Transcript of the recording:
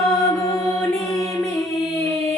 গগনে।